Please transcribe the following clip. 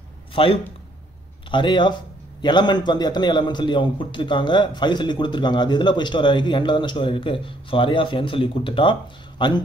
5 array of element வந்து எத்தனை element சொல்லி அவங்க கொடுத்துருக்காங்க? 5 சொல்லி கொடுத்துருக்காங்க. அது எதில் போய் ஸ்டோர் ஆயிருக்கு? எண்ணில் தானே ஸ்டோர் ஆயிருக்கு. So array of என் சொல்லி கொடுத்துட்டா 5.